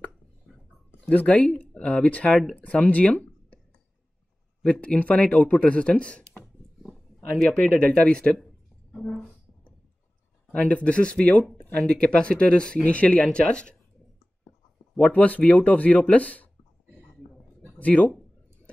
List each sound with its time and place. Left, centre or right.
1.0 s speech: left
4.6 s a woman's voice: left
10.7 s speech: left
15.0 s speech: left
17.7 s speech: left